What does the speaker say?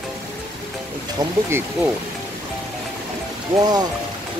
전복이 있고, 와.